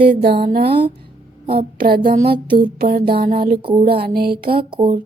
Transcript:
దాన, ప్రథమ తూర్పాన దానాలు కూడా అనేక.